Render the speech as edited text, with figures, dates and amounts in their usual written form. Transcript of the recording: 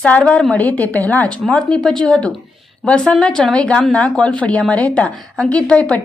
સારવાર મળે તે પહેલાં જ મોત નીપજ્યું હતું. વલસાડના ચણવઈ ગામના કોલફળિયામાં રહેતા અંકિતભાઈ પટેલ.